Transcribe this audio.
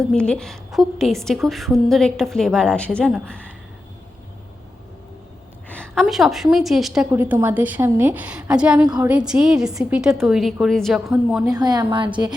মিলে খুব টেস্টি, খুব সুন্দর একটা ফ্লেভার আসে জানো। আমি সবসময় চেষ্টা করি তোমাদের সামনে যে আমি ঘরে যে রেসিপিটা তৈরি করি, যখন মনে হয় আমার যে।